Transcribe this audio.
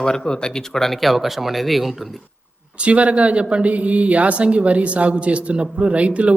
వరకు తగ్గించుకోవడానికి అవకాశం అనేది ఉంటుంది. చివరగా చెప్పండి, ఈ యాసంగి వరి సాగు చేస్తున్నప్పుడు రైతులు